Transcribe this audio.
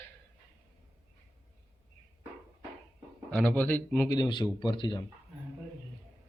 આના પરથી જ મૂકી દઉં છું, ઉપરથી જ આમ. હા.